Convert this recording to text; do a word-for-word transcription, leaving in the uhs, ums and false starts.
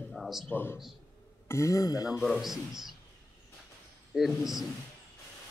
As follows. The number of seats. A P C.